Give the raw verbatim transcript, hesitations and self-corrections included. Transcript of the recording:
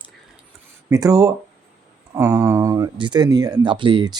मित्र हो, जिथे नि आपली.